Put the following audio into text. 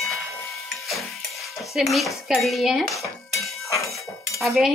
इसे मिक्स कर लिए हैं। अब यही।